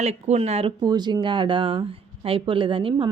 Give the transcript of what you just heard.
ఎక్కువ ఉన్నారు, పూజ ఇంకా ఆడ అయిపోలేదని మా.